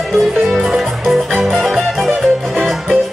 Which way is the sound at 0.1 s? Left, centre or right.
Centre.